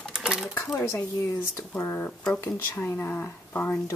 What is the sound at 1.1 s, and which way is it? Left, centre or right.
Speech, left.